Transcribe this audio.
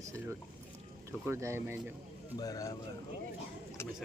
છોકરો જાય, મેં જાઉં. બરાબર. તમે.